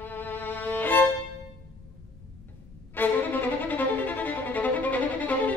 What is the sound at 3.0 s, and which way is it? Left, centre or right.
Violin, left.